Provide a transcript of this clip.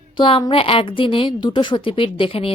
তো আমরা একদিনে দুটো সতীপীঠ দেখে নিয়ে।